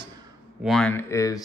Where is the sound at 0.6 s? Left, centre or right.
Centre.